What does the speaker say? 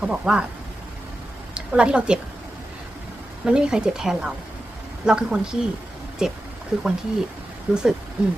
เขาบอกว่า เวลาที่เราเจ็บ มันไม่มีใครเจ็บแทนเรา เราคือคนที่เจ็บ คือคนที่รู้สึก